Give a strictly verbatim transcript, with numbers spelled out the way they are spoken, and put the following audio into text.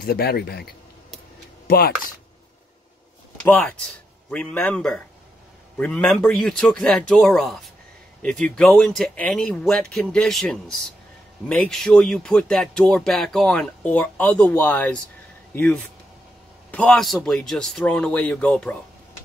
The battery bank. But, but, remember, remember you took that door off. If you go into any wet conditions, make sure you put that door back on, or otherwise you've possibly just thrown away your GoPro.